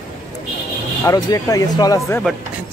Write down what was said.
আরও দু একটা স্টল আছে, বাট।